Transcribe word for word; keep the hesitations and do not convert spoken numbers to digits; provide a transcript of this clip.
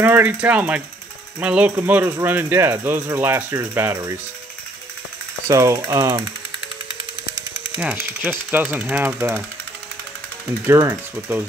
Can already tell my, my locomotive's running dead. Those are last year's batteries. So, um, yeah, she just doesn't have the endurance with those.